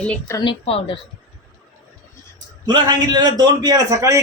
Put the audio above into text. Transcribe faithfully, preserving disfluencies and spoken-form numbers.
Electronic powder. तुला सांगितलेलं दोन पियाला सकाळी.